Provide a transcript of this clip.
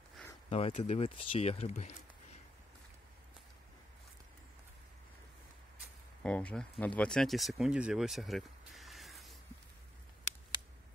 Давайте дивитись, чи є гриби. О, вже на 20-й секунді з'явився гриб.